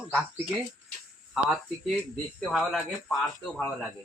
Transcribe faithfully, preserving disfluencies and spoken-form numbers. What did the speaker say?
গাছ থেকে খাওয়ার থেকে দেখতে ভালো লাগে, পারতেও ভালো লাগে।